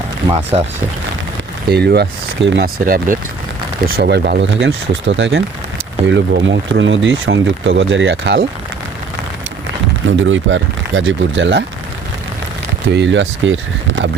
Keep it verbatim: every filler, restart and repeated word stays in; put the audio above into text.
মাছ আছে। এই হলো আজকে মাছের আপডেট। তো সবাই ভালো থাকেন, সুস্থ থাকেন। এই হলো ব্রহ্মপুত্র নদী সংযুক্ত গজারিয়া খাল, নদীর ওই পার গাজীপুর জেলা। তো এই হলো আজকের আপডেট।